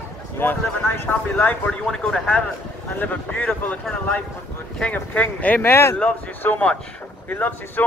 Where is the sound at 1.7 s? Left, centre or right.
Centre.